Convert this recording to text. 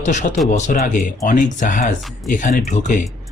শত শত বছর আগে অনেক জাহাজ এখানে ঢুকে।